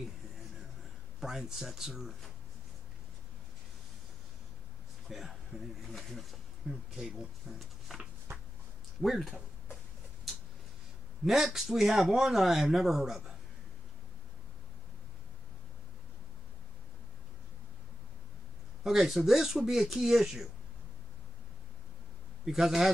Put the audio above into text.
And Brian Setzer. Yeah, Cable. Weird cover. Next, we have one I have never heard of. Okay, so this would be a key issue because it has